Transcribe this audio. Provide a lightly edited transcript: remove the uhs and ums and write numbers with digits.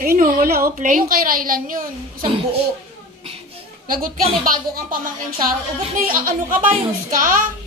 Ayun oh, wala oh, plain. Yung kay Rylan yun. Isang buo. Lagot ka, may bago kang pamangkin, Sharon. O, ba't may ano ka, virus ka?